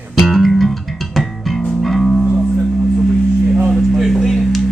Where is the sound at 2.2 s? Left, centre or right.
Centre.